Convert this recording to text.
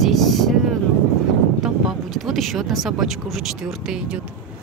Здесь, ну, толпа будет. Вот еще одна собачка, уже четвертая идет.